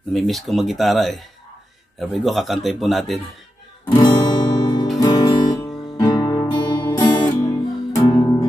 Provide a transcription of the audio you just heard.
Namimiss ko maggitara eh. Here we go, kakantay po natin.